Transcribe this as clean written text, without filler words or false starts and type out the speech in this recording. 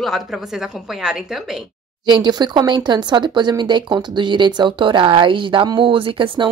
Lado para vocês acompanharem também. Gente, eu fui comentando, só depois eu me dei conta dos direitos autorais, da música, senão.